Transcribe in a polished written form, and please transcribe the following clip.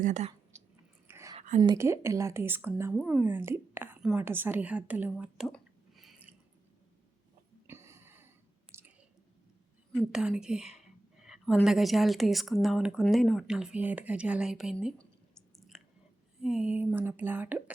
కదా, అందుకే ఇలా తీసుకున్నాము. అది అన్నమాట సరిహద్దులు మొత్తం. మొత్తానికి 100 గజాలు తీసుకుందాం అనుకుంది, 145 గజాలు అయిపోయింది. మన ప్లాట్.